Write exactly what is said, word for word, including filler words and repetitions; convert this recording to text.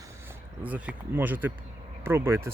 Зафік... Можете пробуйте.